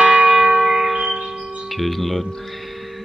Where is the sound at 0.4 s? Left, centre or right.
Right.